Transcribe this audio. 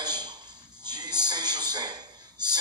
De Sessho-sen.